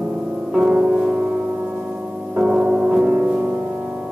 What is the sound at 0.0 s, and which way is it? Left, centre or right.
Music, centre.